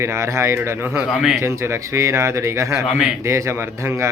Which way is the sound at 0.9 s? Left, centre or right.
Centre.